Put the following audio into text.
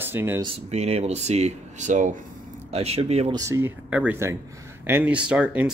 Is being able to see, so I should be able to see everything. And these start in.